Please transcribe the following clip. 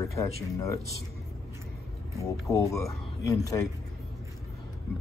Attaching nuts. And we'll pull the intake.